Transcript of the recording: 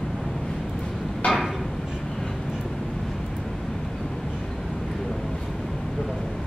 (no speech)